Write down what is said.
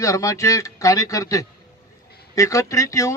धर्माचे कार्यकर्ते एकत्रित येऊन.